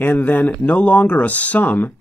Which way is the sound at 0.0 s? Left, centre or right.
Left.